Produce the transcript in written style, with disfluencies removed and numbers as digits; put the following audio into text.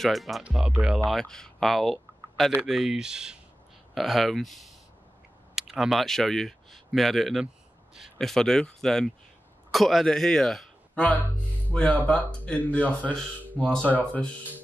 Straight back, that'll be a lie. I'll edit these at home. I might show you me editing them. If I do, then cut edit here. Right, we are back in the office. Well, I say office.